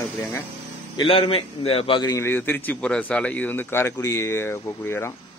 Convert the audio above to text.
இருக்கிறாங்க. எல்லாருமே இந்த பார்க்குறீங்களே, இது திருச்சி போகிற சாலை, இது வந்து காரைக்குடி போகக்கூடிய இடம்.